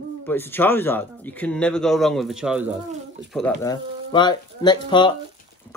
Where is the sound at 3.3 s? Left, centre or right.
Centre.